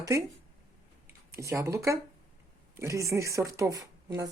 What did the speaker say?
Яблука різних сортів у нас.